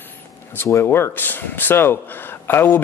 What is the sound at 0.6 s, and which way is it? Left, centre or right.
Speech, left.